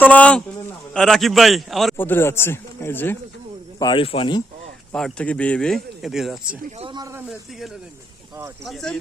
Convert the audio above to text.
তলা রাকিব ভাই আমার পথে যাচ্ছে। এই যে পাহাড়ি পানি পাহাড় থেকে বেয়ে বেয়ে এদিকে যাচ্ছে।